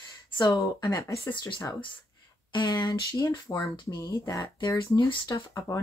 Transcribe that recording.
So I'm at my sister's house, and she informed me that there's new stuff up on